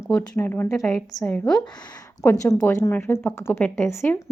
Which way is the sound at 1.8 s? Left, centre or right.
Left.